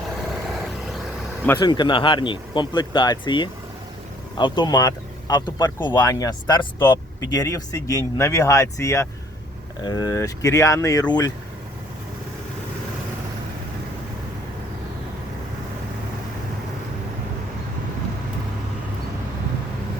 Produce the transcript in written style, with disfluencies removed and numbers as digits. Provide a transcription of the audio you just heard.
Машинка на гарній комплектації. Автомат, автопаркування, старт-стоп, підігрів сидінь, навігація, шкіряний руль.